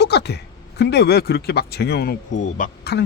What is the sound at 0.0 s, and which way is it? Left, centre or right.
Speech, left.